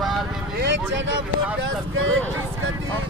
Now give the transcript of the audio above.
ए चना बूट 10 का एक, 20 का तीन।